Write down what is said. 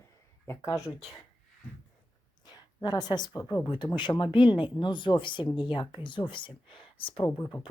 Як кажуть, зараз я спробую, тому що мобільний, ну, зовсім ніякий, зовсім. Спробую.